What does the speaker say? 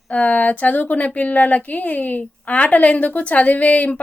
చదువుకునే పిల్లలకి ఆటలు ఎందుకు, చదివే.